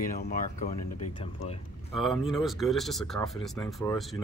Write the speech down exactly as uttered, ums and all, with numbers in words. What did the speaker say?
You know, mark going into Big Ten play? Um, you know, it's good. It's just a confidence thing for us. You know.